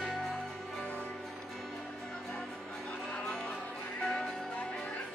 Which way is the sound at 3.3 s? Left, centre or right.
Centre.